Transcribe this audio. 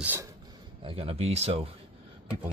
Are going to be so people.